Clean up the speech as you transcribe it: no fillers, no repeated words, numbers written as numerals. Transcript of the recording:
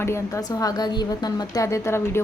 ಅಂತ. ಸೊ ಹಾಗಾಗಿ ಇವತ್ತು ನಾನು ಮತ್ತೆ ಅದೇ ಥರ ವೀಡಿಯೋ.